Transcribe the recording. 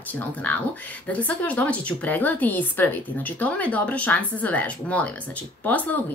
Na ovom kanalu. Dakle, svaki vaš domaći ću pregledati i ispraviti. Znači, to vam je dobra šansa za vežbu. Molim vas, znači, posle ovog